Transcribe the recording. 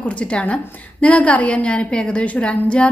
കുറിച്ചിട്ടാണ്. നിങ്ങൾക്കറിയാം, ഞാനിപ്പോൾ ഏകദേശം ഒരു 5-6